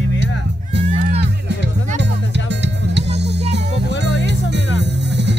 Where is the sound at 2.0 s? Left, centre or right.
Right.